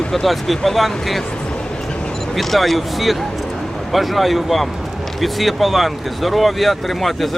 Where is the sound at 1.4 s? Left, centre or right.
Centre.